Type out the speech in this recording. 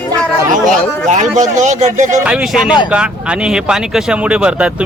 वाल बदलवा, गड्डे करून. काय विषय नेमका आणि हे पाणी कशामुळे भरतात तुम्ही?